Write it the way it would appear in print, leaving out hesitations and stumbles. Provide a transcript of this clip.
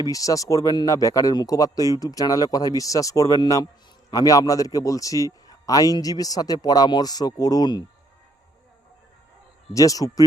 বিশ্বাস করবেন না, বেকারের মুখপাত্র ইউটিউব চ্যানেলের কথায় বিশ্বাস করবেন না। আমি আপনাদেরকে বলছি, আইনজীবীর সাথে পরামর্শ করুন যে সুপ্রিম।